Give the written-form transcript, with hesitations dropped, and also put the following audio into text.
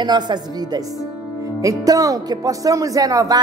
Em nossas vidas. Então, que possamos renovar.